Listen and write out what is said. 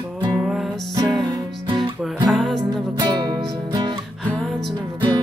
For ourselves, where eyes never close and hearts never.